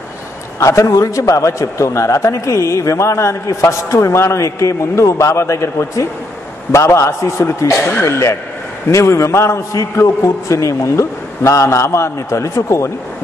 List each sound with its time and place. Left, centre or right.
0.6 s a man's voice: left
10.0 s a man's voice: left